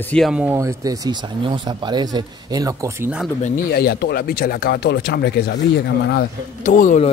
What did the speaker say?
Decíamos, cizañosa parece, en los cocinando venía y a todas las bichas le acaba todos los chambres que sabía, camarada. Todo lo